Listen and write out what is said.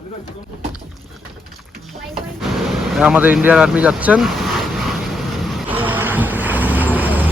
আমাদের Indian army যাচ্ছেন।